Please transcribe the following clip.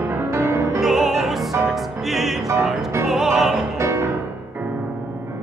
No sex, eat right, call home.